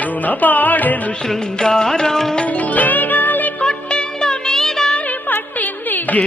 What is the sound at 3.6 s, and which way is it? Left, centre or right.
Music, left.